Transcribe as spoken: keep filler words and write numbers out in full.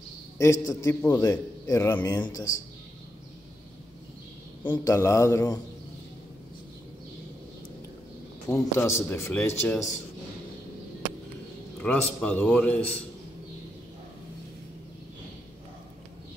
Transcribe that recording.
Este tipo de herramientas, un taladro, puntas de flechas, raspadores.